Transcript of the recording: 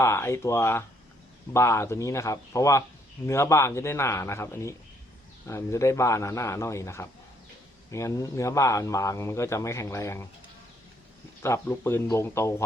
ไอตัว บ่าตัวนี้นะครับ เพราะว่าเนื้อบ่ามันจะได้หนานะครับ อันนี้ มันจะได้บ่าหนาๆหน่อยนะครับ ไม่งั้นเนื้อบ่ามันบางมันก็จะไม่แข็งแรง กับลูกปืนวงโต